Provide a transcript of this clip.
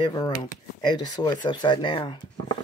Living room. Eight of Swords upside down.